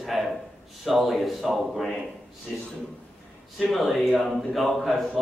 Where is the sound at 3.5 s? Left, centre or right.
Centre.